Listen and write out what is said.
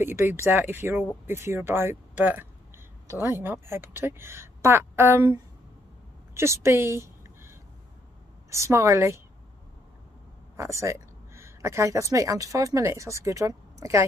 Put your boobs out if you're a bloke, but I don't know, you might be able to. But just be smiley. That's it. Okay, that's me. Under 5 minutes. That's a good one. Okay.